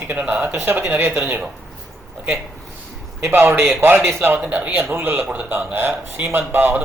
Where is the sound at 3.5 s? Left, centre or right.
Right.